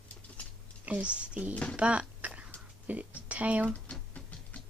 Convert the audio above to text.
There's the back with its tail.